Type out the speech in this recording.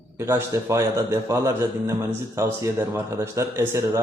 Birkaç defa ya da defalarca dinlemenizi tavsiye ederim arkadaşlar. Eseri.